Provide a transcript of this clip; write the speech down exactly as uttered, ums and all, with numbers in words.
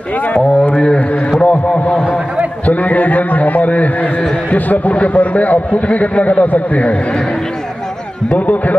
और ये पुनः चली गई गेंद हमारे कृष्णपुर के पर में। अब कुछ भी घटना घटा सकती है। दो दो खिलाड़ी।